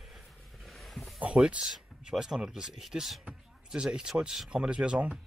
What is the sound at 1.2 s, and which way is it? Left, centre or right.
Speech, right.